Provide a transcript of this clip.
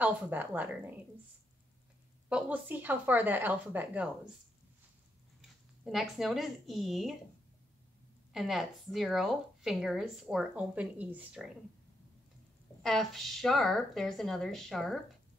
Alphabet letter names. But we'll see how far that alphabet goes. The next note is E, and that's 0 fingers or open E string. F sharp, there's another sharp.